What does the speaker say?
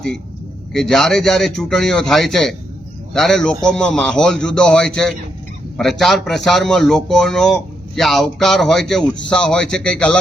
કે જ્યારે જ્યારે ચૂંટણીઓ થાય છે ત્યારે લોકોમાં માહોલ જુદો હોય છે, પ્રચાર પ્રસારમાં લોકોનો જે આવકાર હોય છે, ઉત્સાહ હોય છે, કંઈક અલગ.